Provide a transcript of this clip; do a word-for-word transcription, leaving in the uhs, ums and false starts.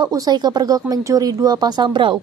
Usai kepergok mencuri dua pasang bra.